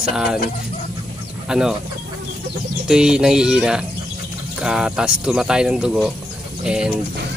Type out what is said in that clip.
Saan ito'y nangihina, tas tumatay ng dugo and